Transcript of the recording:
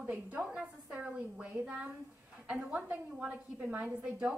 They don't necessarily weigh them. And the one thing you want to keep in mind is they don't